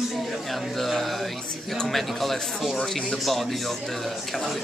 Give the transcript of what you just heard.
And its ecumenical effort in the body of the Catholic.